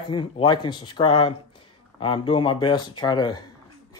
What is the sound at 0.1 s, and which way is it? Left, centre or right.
Speech, centre.